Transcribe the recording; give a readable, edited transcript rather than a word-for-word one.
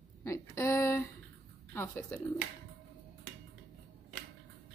Right there. I'll fix it in a minute.